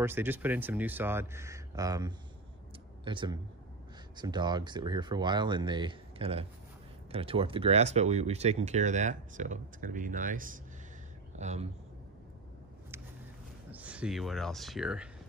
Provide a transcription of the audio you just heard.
They just put in some new sod. There's some dogs that were here for a while, and they kind of tore up the grass, but we've taken care of that, so it's gonna be nice. Let's see what else here.